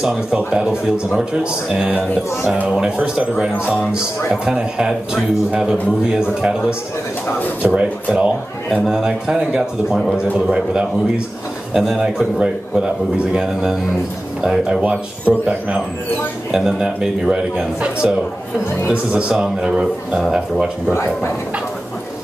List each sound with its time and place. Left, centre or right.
0.0 s a man's voice: centre
4.3 s a man's voice: centre
7.6 s speech: right
8.8 s a man's voice: centre
11.7 s a man's voice: centre
14.8 s speech: right
16.5 s a man's voice: centre
20.9 s speech: left